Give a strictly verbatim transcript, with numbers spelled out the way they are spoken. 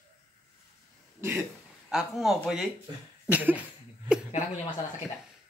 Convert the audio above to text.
Aku ngopo iki? Sekarang punya masalah sakit tak?